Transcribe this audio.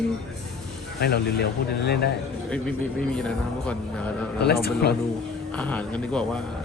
ไม่เราเร็วๆพูดเล่นๆได้ ไม่มีอะไรนะครับทุกคนเดี๋ยวเราไปรอดูอาหารกันดีกว่าว่า